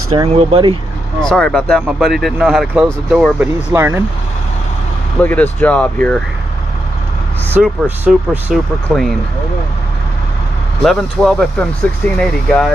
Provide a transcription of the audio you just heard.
Steering wheel, buddy. Oh. Sorry about that. My buddy didn't know how to close the door, but he's learning. Look at this job here. Super, super, super clean. 1112 FM 1680, guys.